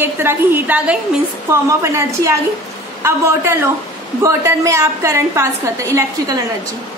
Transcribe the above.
एक तरह की हीट आ गई, means form of energy आ गई। अब वाटर लो, वाटर में आप करंट पास करते हैं, इलेक्ट्रिकल एनर्जी।